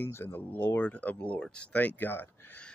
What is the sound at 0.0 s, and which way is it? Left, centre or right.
Speech, left.